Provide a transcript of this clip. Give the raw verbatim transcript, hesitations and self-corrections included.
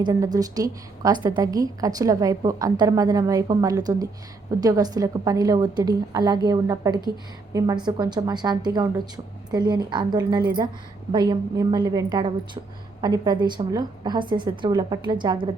మీద ఉన్న దృష్టి కాస్త తగ్గి ఖర్చుల వైపు, అంతర్మదనం వైపు మరలుతుంది. ఉద్యోగస్తులకు పనిలో ఒత్తిడి అలాగే ఉన్నప్పటికీ మీ మనసు కొంచెం అశాంతిగా ఉండొచ్చు. తెలియని ఆందోళన లేదా భయం మిమ్మల్ని వెంటాడవచ్చు. పని ప్రదేశంలో రహస్య శత్రువుల పట్ల జాగ్రత్త.